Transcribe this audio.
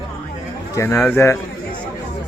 Genelde.